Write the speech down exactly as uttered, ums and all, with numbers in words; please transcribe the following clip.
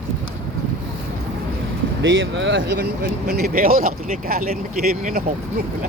ดีมันคือมันมันมันมี belt หรอกถึงได้กล้าเล่นเมื่อกี้ไม่งั้นหกนู่นไปแล้ว